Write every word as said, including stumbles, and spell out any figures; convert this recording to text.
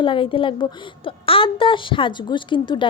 লাগাইতে লাগবো। তো আদা সাজগুজ কিন্তু।